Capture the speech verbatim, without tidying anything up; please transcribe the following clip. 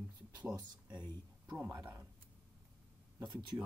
Plus a bromide ion. Nothing too